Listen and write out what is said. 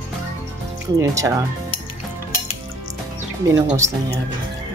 Yun siya. Binuhos na niya.